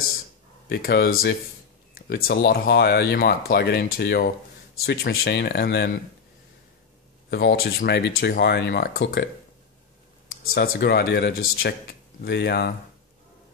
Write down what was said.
Because if it's a lot higher, you might plug it into your switch machine and then the voltage may be too high and you might cook it. So it's a good idea to just check the